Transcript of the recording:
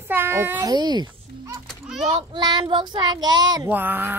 OK. Volk ឡាន Volkswagen។ វ៉ា។